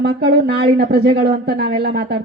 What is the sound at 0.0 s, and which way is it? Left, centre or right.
A woman's voice, right.